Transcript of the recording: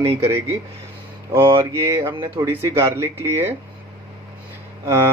नहीं करेगी। और ये हमने थोड़ी सी गार्लिक ली है।